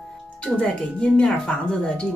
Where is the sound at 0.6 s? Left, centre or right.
Centre.